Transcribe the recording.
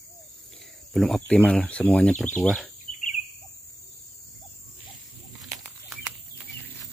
Belum optimal semuanya berbuah.